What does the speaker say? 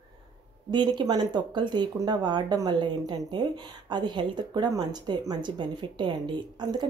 దీనికి మనం తొక్కలు తీయకుండా వాడడం వల్ల ఏంటంటే అది హెల్త్కి కూడా మంచిదే, మంచి బెనిఫిటే అండి. అందుకని.